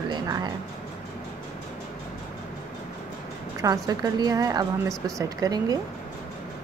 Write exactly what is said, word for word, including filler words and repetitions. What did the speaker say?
लेना है। ट्रांसफ़र कर लिया है। अब हम इसको सेट करेंगे।